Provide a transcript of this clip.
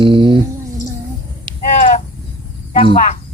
ม เออ จังหวะ